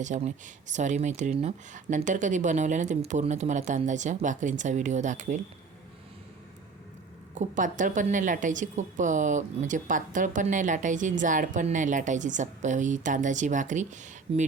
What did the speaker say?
त्याच्यामुळे सॉरी मैत्रिणींनो. नंतर कधी बनवलं ना तर मी पूर्ण तुम्हाला तांदळाच्या भाकरींचा व्हिडिओ दाखवेल. खूप पातळ पण नाही लाटायची, खूप म्हणजे पातळ पण नाही लाटायची, जाड पण नाही लाटायची ही तांदळाची भाकरी.